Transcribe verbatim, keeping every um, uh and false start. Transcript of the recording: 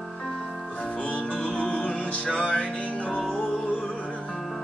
The full moon shining o'er.